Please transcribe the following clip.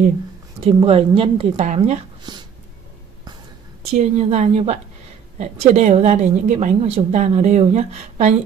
thì 10, nhân thì 8 nhé. Chia như ra như vậy. Đấy, chia đều ra để những cái bánh của chúng ta nó đều nhé. Và